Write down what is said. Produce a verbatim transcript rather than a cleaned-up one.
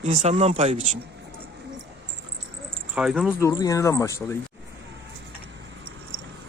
İnsandan pay biçin. Kaydımız durdu, yeniden başladı.